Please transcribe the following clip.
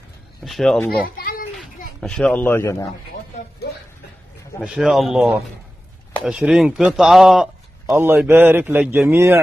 ما شاء الله ما شاء الله يا جماعة، ما شاء الله 20 قطعة. الله يبارك للجميع.